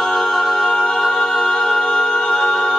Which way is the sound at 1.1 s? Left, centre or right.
Centre.